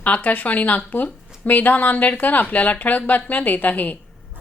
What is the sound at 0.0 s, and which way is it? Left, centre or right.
Speech, left.